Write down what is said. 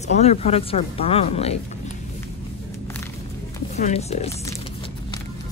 All their products are bomb. Like, which one is this?